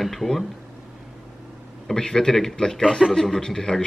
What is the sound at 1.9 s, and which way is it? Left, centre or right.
A man's voice, centre.